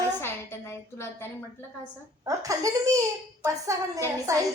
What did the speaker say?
Silent नाही तुला त्याने म्हटलं का असं? खाल्ले ना मी, पाच सहा खाल्ले. त्यांनी. साहिल.